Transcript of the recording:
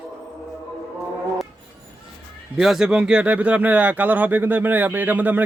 বিয়াস এবং কি এটার ভিতরে আপনার কালার হবে কিন্তু মানে এটার মধ্যে আপনার।